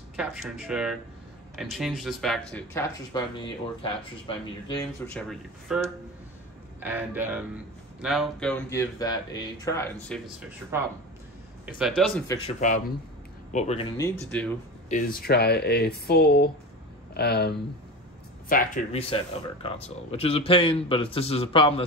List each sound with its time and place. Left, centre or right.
0.1 s a man's voice: centre
5.1 s a man's voice: centre
6.8 s a man's voice: centre
10.7 s a man's voice: centre
12.3 s speech: centre
14.9 s speech: left